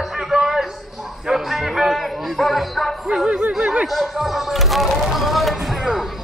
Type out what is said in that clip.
You guys, your TV, Boris Johnson, Wee, wee, wee, wee, wee.